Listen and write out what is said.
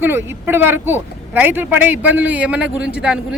ఇప్పటి వరకు రైతులు పడే ఇబ్బందులు ఏమన్నా గురించి దాని గురించి.